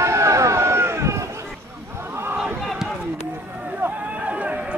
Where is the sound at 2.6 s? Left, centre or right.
Centre.